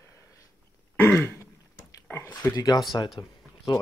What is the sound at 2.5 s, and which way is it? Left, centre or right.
Speech, left.